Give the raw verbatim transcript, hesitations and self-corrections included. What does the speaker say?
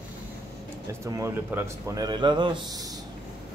Este mueble para exponer helados.